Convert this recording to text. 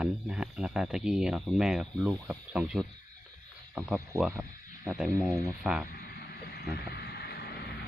นะฮะแล้วก็ตะกี้คุณแม่กับคุณลูกครับสองชุด สองครอบครัวครับแล้วแตงโมมาฝาก นะครับ